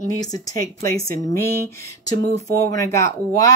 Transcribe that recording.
needs to take place in me to move forward in God. Why?